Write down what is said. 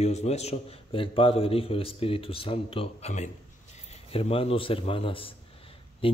Dios nuestro, del Padre, del Hijo y del Espíritu Santo. Amén. Hermanos, hermanas,